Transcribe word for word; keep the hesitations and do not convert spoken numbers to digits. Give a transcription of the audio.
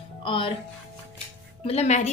और मतलब मेहंदी।